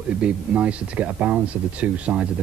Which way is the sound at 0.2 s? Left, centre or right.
Right.